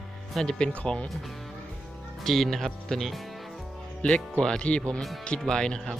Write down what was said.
น่าจะเป็นของ จีนนะครับตัวนี้ เล็กกว่าที่ผมคิดไว้นะครับ